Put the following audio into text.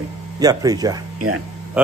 Yeah, please, yeah. Yeah.